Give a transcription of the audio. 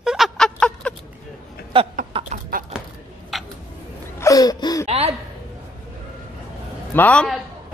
Dad? Mom? Dad?